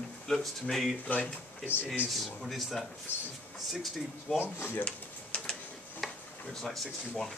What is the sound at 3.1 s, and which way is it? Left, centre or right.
Speech, left.